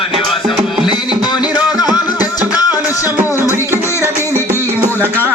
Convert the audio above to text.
నివాసము. లేనిపోని రోగాలు తెచ్చు కాలుష్యము, మురికి నీర దీనికి మూల.